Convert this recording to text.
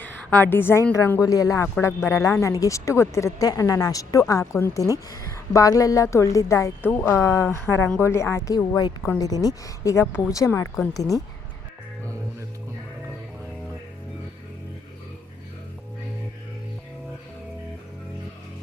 Design rangoli ಎಲ್ಲ ಹಾಕೊಳಕ್ಕೆ ಬರಲ್ಲ. ನನಗೆಷ್ಟು ಗೊತ್ತಿರುತ್ತೆ ನಾನು ಅಷ್ಟು ಹಾಕ್ಕೊತೀನಿ. ಬಾಗಿಲೆಲ್ಲ ತೊಳೆದಿದ್ದಾಯಿತು, ರಂಗೋಲಿ ಹಾಕಿ ಹೂವು ಇಟ್ಕೊಂಡಿದ್ದೀನಿ. ಈಗ ಪೂಜೆ ಮಾಡ್ಕೊತೀನಿ. ಎತ್ಕೊಂಡು ಮಾಡೋಕ್ಕಾಗಲ್ಲ.